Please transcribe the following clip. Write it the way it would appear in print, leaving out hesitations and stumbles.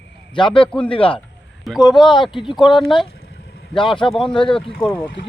যাবে কোন দিকে আর? কী করবো, আর কিছু করার নাই, যা আসা বন্ধ হয়ে যাবে, কী করবো কিছু।